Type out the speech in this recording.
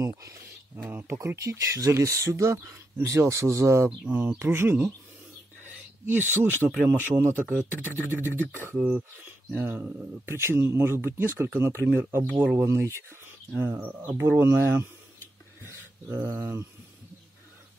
Покрутить, залез сюда, взялся за пружину. И слышно прямо, что она такая тык-тык-тык-тык-тык-тык. Причин может быть несколько, например, оборванная.